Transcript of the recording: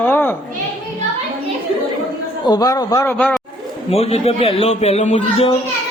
હા, ઉભા રહો, ઉભા રહો, ઉભા રહો. હું જીત્યો પહેલો, પહેલો હું જીત્યો.